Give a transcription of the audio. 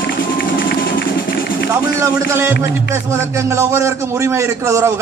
தமிழீழ விடுதலையை பற்றி பேசுவதற்கு எங்கள் ஒவ்வொருவருக்கும் உரிமை இருக்கிறது உறவுகள்.